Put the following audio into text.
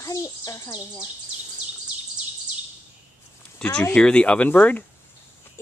Honey, yeah. Did you hear the ovenbird?